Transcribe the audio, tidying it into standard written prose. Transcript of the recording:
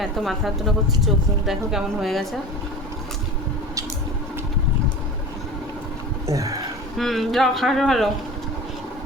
এত মাথা যন্ত্রণা করছে, চোখ মুখ দেখো কেমন হয়ে গেছে। যাও, খাওয়া ভালো।